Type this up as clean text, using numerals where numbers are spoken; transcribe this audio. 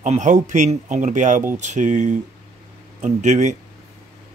I'm hoping I'm going to be able to undo it.